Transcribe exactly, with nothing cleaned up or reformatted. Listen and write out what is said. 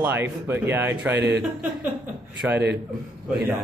Life, but yeah, I try to try to you But yeah. know.